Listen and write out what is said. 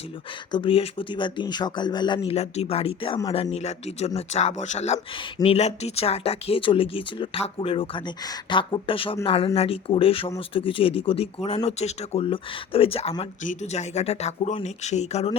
তো বৃহস্পতিবার দিন সকালবেলা নীলাদ্রি বাড়িতে, আমার আর নীলাদ্রির জন্য চা বসালাম। নীলাদ্রি চাটা খেয়ে চলে গিয়েছিল ঠাকুরের ওখানে। ঠাকুরটা সব নাড়ানাড়ি করে সমস্ত কিছু এদিক ওদিক ঘোরানোর চেষ্টা করলো। তবে আমার যেহেতু জায়গাটা ঠাকুর অনেক, সেই কারণে।